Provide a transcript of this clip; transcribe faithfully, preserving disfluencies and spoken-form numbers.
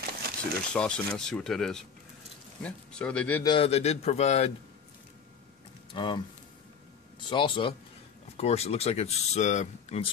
See, there's sauce in there. Let's see what that is. Yeah, so they did, uh, they did provide um, salsa. Of course, it looks like it's uh, in